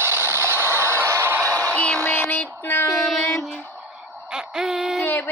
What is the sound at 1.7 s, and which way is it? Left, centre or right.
Music, centre.